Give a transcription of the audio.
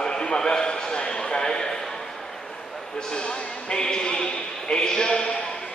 I'm going to do my best with this name, okay? This is KT Asia.